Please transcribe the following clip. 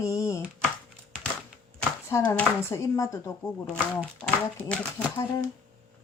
살아나면서 입맛도 돋구고로 빨갛게 이렇게 파를.